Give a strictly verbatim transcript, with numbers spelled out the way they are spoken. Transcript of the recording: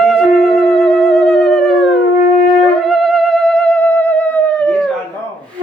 দিয়েছো।